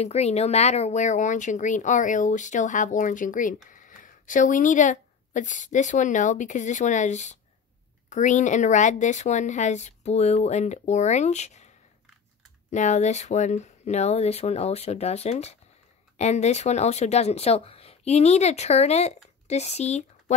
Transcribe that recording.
And green. No matter where orange and green are, it will still have orange and green. So we need to, let's, this one no, because this one has green and red. This one has blue and orange. Now this one, no, this one also doesn't. And this one also doesn't. So you need to turn it to see.